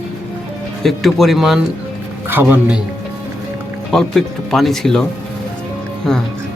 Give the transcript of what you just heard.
একটু পরিমাণ খাবার নেই, অল্প একটু পানি ছিল। হ্যাঁ।